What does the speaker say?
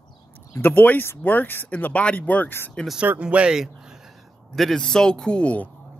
The voice works and the body works in a certain way that is so cool.